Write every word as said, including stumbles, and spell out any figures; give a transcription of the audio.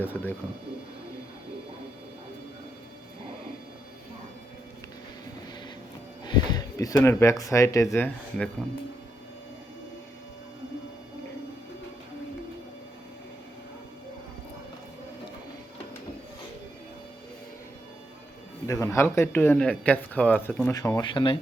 আছে দেখুন। পিছনের ব্যাক সাইডে যে দেখুন, দেখুন হালকা একটু ক্যাচ খাওয়া আছে, কোনো সমস্যা নেই।